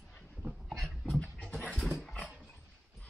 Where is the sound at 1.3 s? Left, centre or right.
Left.